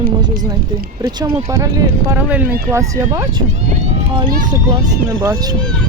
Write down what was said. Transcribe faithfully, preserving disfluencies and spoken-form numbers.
Можу знайти. Причому парале- паралельний клас я бачу, а Аліси клас не бачу.